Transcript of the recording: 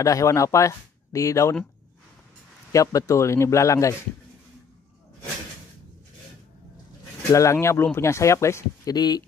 Ada hewan apa di daun? Yap, betul, ini belalang guys. Belalangnya belum punya sayap guys, jadi